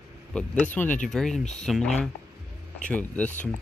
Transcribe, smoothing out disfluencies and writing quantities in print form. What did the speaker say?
But this one's actually very similar to this one.